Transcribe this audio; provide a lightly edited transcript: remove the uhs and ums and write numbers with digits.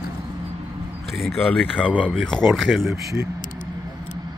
ხინკალი ქაბაბი ხორხელებში.